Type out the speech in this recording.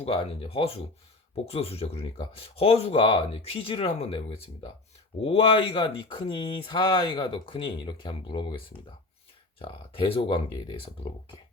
아닌 이제 허수, 복소수죠. 그러니까 허수가 이제 퀴즈를 한번 내보겠습니다. 5i가 니 크니 4i가 더 크니 이렇게 한번 물어보겠습니다. 자, 대소관계에 대해서 물어볼게.